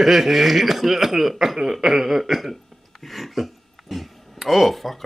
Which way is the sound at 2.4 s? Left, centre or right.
Centre.